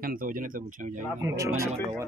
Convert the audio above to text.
এখানে তো ওই জন্যই তো বলছি আমি যাই না। আচ্ছা। আমার বাবা।